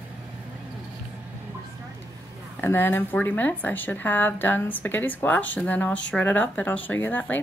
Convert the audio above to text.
And then in 40 minutes, I should have done spaghetti squash, and then I'll shred it up and I'll show you that later.